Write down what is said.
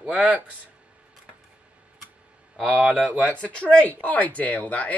Works. Oh, look, works a treat. Ideal, that